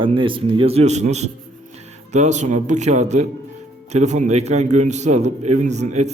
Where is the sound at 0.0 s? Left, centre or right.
Centre.